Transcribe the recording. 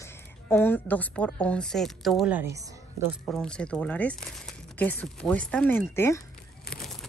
2 por 11 dólares. 2 por 11 dólares. Que supuestamente.